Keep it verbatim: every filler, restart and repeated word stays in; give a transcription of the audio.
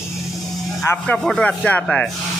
आपका फोटो अच्छा आता है।